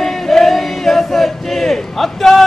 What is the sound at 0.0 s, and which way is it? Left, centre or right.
Choir, centre.